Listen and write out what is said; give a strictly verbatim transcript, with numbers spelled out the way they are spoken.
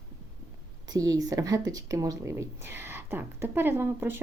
цієї серветочки можливий. Так, тепер я з вами прощаюся.